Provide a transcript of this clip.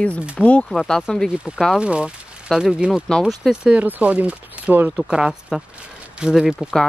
Избухват. Аз съм ви ги показвала. Тази година отново ще се разходим, като си сложат украсата, за да ви покажа.